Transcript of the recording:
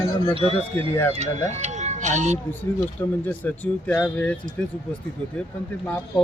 मदतच केली आहे आपल्याला. आणि दुसरी गोष्ट म्हणजे सचिव त्यावेळेस इथेच उपस्थित होते, पण ते माप.